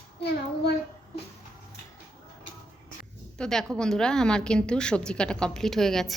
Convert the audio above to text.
তো দেখো বন্ধুরা, আমার কিন্তু সবজি কাটা কমপ্লিট হয়ে গেছে।